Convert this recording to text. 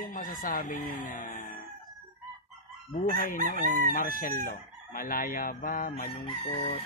Yung masasabi niyo na buhay noong martial law? Malaya ba? Malungkot?